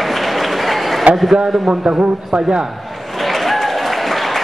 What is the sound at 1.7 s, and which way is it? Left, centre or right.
Speech, right.